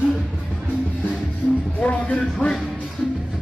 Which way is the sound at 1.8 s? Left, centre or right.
Left.